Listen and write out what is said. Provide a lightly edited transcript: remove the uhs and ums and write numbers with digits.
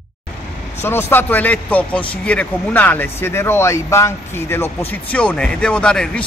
Sono stato eletto consigliere comunale, siederò ai banchi dell'opposizione e devo dare